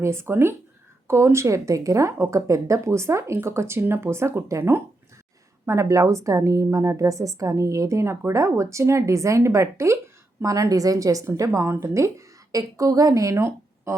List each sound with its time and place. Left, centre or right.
0.0 s a woman's voice: right
10.4 s a woman's voice: right